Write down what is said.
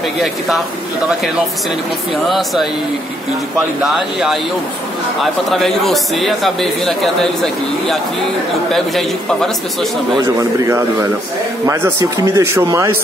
Peguei aqui, tá, eu tava querendo uma oficina de confiança e de qualidade, aí através de você acabei vindo aqui até eles aqui. E aqui eu pego e já indico para várias pessoas também. Ô, Giovanni, obrigado, velho. Mas assim, o que me deixou mais